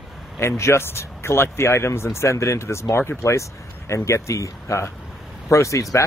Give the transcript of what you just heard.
and just collect the items and send it into this marketplace and get the proceeds back.